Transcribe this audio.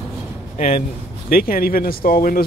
And they can't even install windows.